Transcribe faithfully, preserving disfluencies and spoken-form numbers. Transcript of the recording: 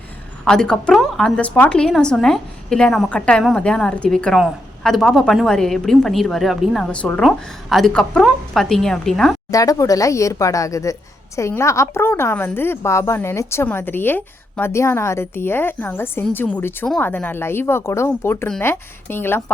அதுக்கப்புறம் அந்த ஸ்பாட்லேயே நான் சொன்னேன், இல்லை நம்ம கட்டாயமாக மத்தியான ஆரத்தி வைக்கிறோம், அது பாபா பண்ணுவார், எப்படியும் பண்ணிடுவார் அப்படின்னு நாங்கள் சொல்கிறோம். அதுக்கப்புறம் பார்த்தீங்க அப்படின்னா தடபுடலாக ஏற்பாடாகுது, சரிங்களா? அப்புறம் நான் வந்து பாபா நினச்ச மாதிரியே மத்தியான ஆரத்தியை நாங்கள் செஞ்சு முடித்தோம். அதை நான் லைவாக கூட போட்டிருந்தேன், நீங்களாம்.